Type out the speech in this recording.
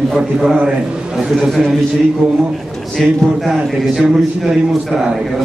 In particolare l'Associazione Amici di Como, sia importante che siamo riusciti a dimostrare che la